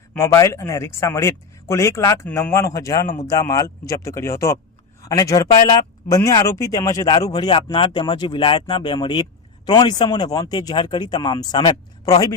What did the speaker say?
Mobile અને રિક્ષા મળી કુલ 1,99,000નો મુદ્દામાલ જપ્ત કર્યો હતો અને ઝડપાયેલા બંને આરોપી તેમજ દારૂ ભરી આપનાર તેમજ વિલાયતના બે મળી ત્રણ ઇસમોને વોન્ટેડ જાહેર કરી તમામ સામે.